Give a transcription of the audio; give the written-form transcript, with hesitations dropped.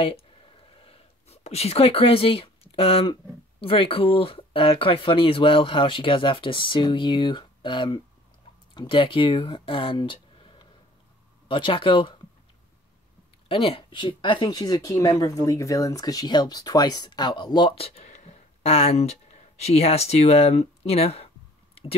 She's quite crazy, very cool, quite funny as well, how she goes after Tsuyu, Deku, and Ochako. And yeah, I think she's a key member of the League of Villains because she helps Twice out a lot, and she has to, you know, do